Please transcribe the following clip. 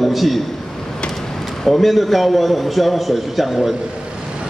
武器。我们面对高温，我们需要用水去降温。